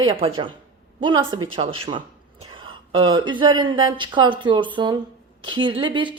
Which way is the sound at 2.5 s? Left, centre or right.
Right.